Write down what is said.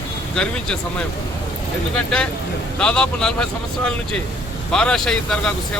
గర్వించే సమయం. ఎందుకంటే దాదాపు 40 సంవత్సరాల నుంచి బారాషహీద్ దర్గాకు సేవ.